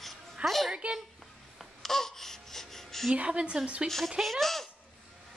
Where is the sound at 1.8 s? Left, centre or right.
Centre.